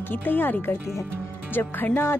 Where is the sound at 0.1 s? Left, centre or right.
Left.